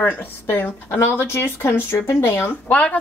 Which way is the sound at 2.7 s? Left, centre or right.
Left.